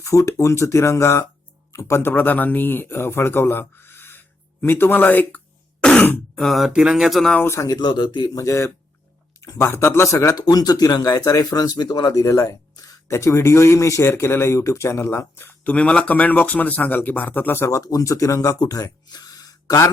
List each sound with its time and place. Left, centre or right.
0.0 s speech: left
5.8 s throat clearing: centre
6.3 s speech: centre
7.4 s speech: left
7.7 s a man's voice: left
8.4 s speech: left
10.4 s speech: left
15.6 s speech: centre; by 18.5 s left
18.6 s speech: left